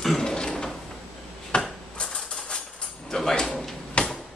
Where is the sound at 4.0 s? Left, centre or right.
Left.